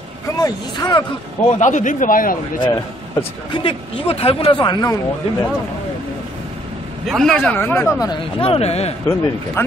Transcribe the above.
그러면 이상한 그. 나도 냄새 많이 나던데, 지금. 네. 근데 이거 달고 나서 안 나오는 거야. 냄새 하나도 안 나잖아, 안 나잖아. 하나도 안 나네. 희한하네. 그런다니까요.